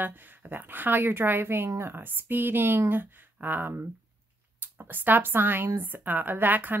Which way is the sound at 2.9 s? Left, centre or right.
Right.